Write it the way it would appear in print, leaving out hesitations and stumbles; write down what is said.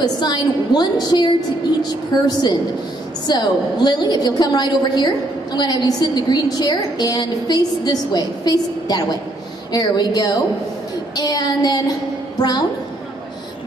Assign one chair to each person. So, Lily, if you'll come right over here, I'm going to have you sit in the green chair and face this way, face that way. There we go. And then brown.